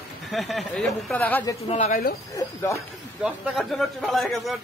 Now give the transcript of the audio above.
এই যে মুখটা দেখা, যে চুনা লাগাইলো। 10 টাকার জন্য চুনা লাগে গেছে।